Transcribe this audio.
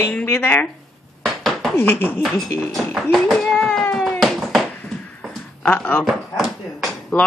Be there? Yay! Uh-oh.